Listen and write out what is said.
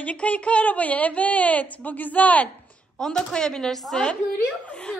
Yıka yıka arabayı. Evet, bu güzel. Onu da koyabilirsin. Aa, görüyor musun?